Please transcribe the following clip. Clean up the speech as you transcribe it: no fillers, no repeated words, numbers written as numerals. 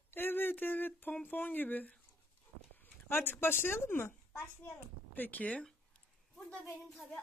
Evet, pompon gibi. Artık başlayalım mı? Başlayalım. Peki. Burada benim tabii.